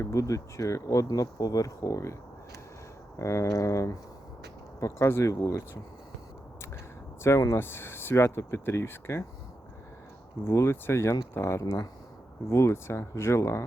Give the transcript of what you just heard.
Будуть одноповерхові. Показую вулицю. Це у нас Свято-Петрівське, вулиця Янтарна. Вулиця жила.